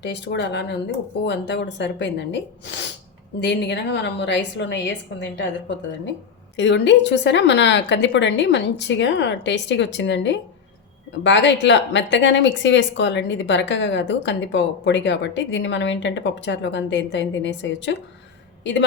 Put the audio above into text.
Taste కూడా అలానే ఉంది. ఉప్పు అంతా కూడా సరిపోయిందండి. దీన్ని కనుక మనము రైస్లోనే వేసుకుని తింటే అదిరిపోతుందండి. ఇదిగోండి చూసారా మన కందిపొడి అండి, మంచిగా టేస్టీగా వచ్చిందండి. బాగా ఇట్లా మెత్తగానే మిక్సీ వేసుకోవాలండి, ఇది బరకగా కాదు, కంది పొడి కాబట్టి. దీన్ని మనం ఏంటంటే పప్పుచారులో కానీ దేంతో అయినా తినేసేయచ్చు. ఇది.